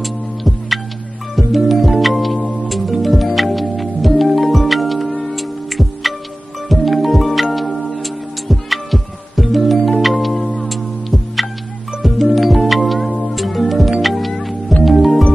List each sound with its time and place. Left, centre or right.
0.0 s music: centre
14.3 s music: centre